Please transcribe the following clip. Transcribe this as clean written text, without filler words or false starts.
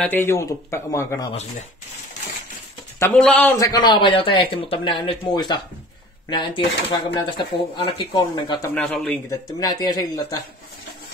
Teen YouTube oman kanavan sinne. Että mulla on se kanava jo tehty, mutta minä en nyt muista. Minä en tiedä, saanko minä tästä puhua, ainakin koneen kautta minä se on linkitetty. Minä tiedän sillä, että.